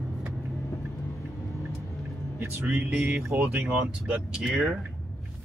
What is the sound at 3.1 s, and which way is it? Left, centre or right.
Speech, right.